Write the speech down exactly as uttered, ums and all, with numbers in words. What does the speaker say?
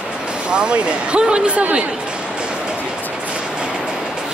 寒いね。ほんまに寒い。